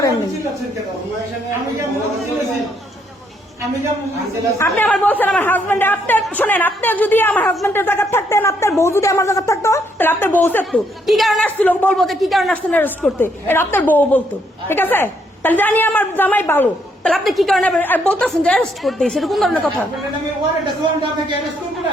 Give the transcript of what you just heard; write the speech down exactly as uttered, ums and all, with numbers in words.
চিল্লাচ্ছেন কেন? আমি কি আপনার চিল্লাছি? আমি কি আপনার চিল্লাছি? আপনি আমার বলছেন আমার হাজবেন্ড, আপনার শোনেন, আপনি যদি আমার হাজবেন্ডের জায়গা থাকতেন, আপনার বউ যদি আমার জায়গা থাকতো, তাহলে আপনার বউ থাকতো। কি কারণে আসছিল বলবো যে কি কারণে আসছেন অ্যারেস্ট করতে, এটা আপনার বউ বলতো, ঠিক আছে? তাহলে জানি আমার জামাই ভালো, তাহলে আপনি কি কারণে আর বলতেছেন যে অ্যারেস্ট করতে, সেটা কোন ধরনের কথা? আপনার নামে ওয়ারেন্ট আছে, ওয়ারেন্ট আপনাকে অ্যারেস্ট করবো না।